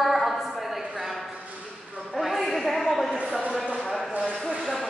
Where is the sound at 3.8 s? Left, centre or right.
Centre.